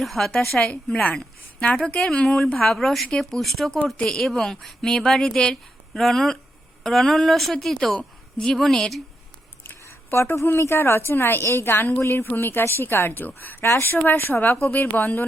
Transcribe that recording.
হতাশায় ম্লান। নাটকের মূল ভাবরসকে পুষ্ট করতে এবং মেবারীদের রণোল্লসিত জীবনের পটভূমিকা রচনায় এই গানগুলির ভূমিকা স্বীকার্য। রাজসভায় সভাকবির বন্দনা।